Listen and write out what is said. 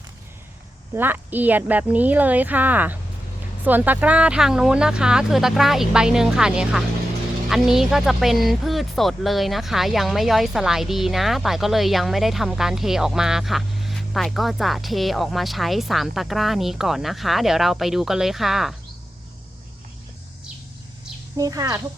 ละเอียดแบบนี้เลยค่ะ ส่วนตะกร้าทางนู้นนะคะ คือตะกร้าอีกใบหนึ่งค่ะเนี่ยค่ะ อันนี้ก็จะเป็นพืชสดเลยนะคะ ยังไม่ย่อยสลายดีนะต่ายก็เลยยังไม่ได้ทำการเทออกมาค่ะต่ายก็จะเทออกมาใช้ 3 ตะกร้านี้ก่อนนะคะ เดี๋ยวเราไปดูกันเลยค่ะ นี่ค่ะทุก